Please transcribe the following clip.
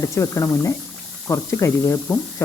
അടച്ച് വെക്കണ മുന്നേ കുറച്ച് കരിവേപ്പും.